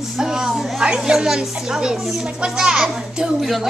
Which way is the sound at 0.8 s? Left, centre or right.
Centre.